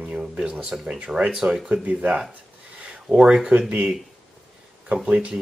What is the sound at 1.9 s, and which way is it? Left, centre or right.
Speech, right.